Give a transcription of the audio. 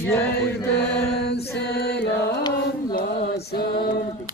Sopa koymuyorum arabaya. Yerden selamlasam.